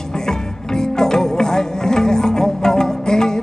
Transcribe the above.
人は思え。